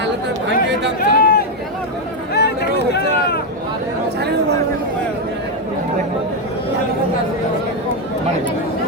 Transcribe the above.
ভাঙিয়ে দাম।